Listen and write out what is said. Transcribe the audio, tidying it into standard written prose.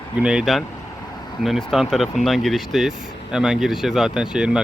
Güneyden Yunanistan tarafından girişteyiz. Hemen girişe zaten şehir